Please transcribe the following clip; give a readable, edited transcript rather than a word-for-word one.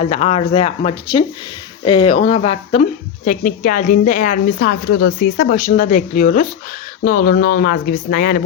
Arıza yapmak için. Ona baktım. Teknik geldiğinde eğer misafir odasıysa başında bekliyoruz. Ne olur ne olmaz gibisinden. Yani.